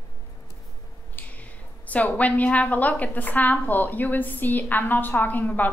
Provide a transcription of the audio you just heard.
So when we have a look at the sample, you will see I'm not talking about